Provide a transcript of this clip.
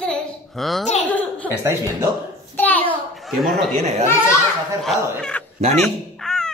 3. 3. ¿Estáis viendo? 3. ¿Qué morro tiene? Ha dicho tres, ha acertado, ¿eh? ¿Dani?